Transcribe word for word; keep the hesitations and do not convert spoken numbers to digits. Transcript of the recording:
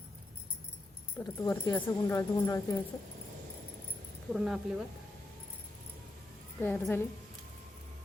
परत वरती असं गुंडाळत गुंडाळत यायचं. पूर्ण आपली वात तयार झाली.